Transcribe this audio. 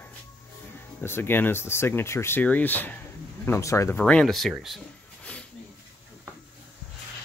This again is the Signature Series. No, I'm sorry, the Veranda Series.